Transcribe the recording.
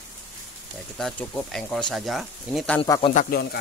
Ya, kita cukup engkol saja. Ini tanpa kontak di on.